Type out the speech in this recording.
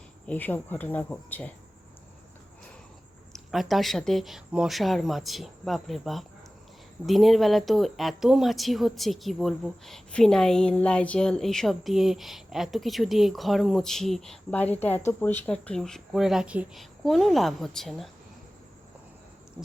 এইসব ঘটনা ঘটছে। আর তার সাথে মশা আর মাছি, বাপরে বাপ! দিনের বেলা তো এত মাছি হচ্ছে কি বলবো। ফিনাইল, লাইজল এইসব দিয়ে, এত কিছু দিয়ে ঘর মুছি, বাইরেটা এত পরিষ্কার করে রাখি, কোনো লাভ হচ্ছে না।